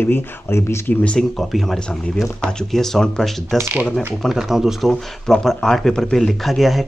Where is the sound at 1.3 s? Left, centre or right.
Centre.